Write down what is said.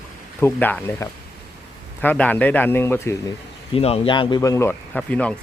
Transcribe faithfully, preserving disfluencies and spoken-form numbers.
ทุกด่านเลยครับ ถ้าด่านได้ด่านหนึ่งมาถึงนี่พี่น้องย่างไปเบิ่งรถถ้าพี่น้อง